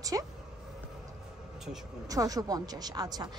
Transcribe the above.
হচ্ছে 650। আচ্ছা।